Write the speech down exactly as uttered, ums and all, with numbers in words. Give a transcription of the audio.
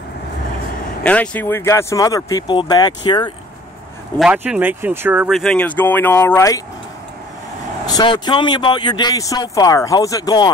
And I see we've got some other people back here watching, making sure everything is going all right. So tell me about your day so far. How's it going?